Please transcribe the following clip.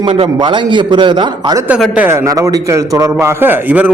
நீதிமன்றம் வழங்கிய பிறகுதான் அடுத்த கட்ட நடவடிக்கைகள் தொடர்பாக இவர்கள்.